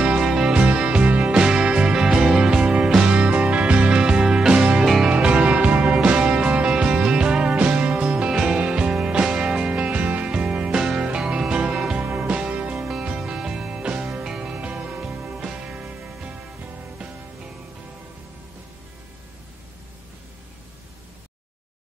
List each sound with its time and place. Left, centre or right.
0.2 s music: centre
0.7 s music: right
1.0 s music: right
1.3 s music: right
2.6 s music: right
4.8 s music: centre
5.1 s music: right
8.3 s music: centre; by 10.3 s right
10.3 s music: right
10.7 s music: centre
12.0 s music: right
12.7 s music: centre
14.5 s music: right
15.0 s music: right